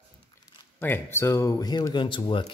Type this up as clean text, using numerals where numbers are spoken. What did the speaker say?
Okay, so here we're going to work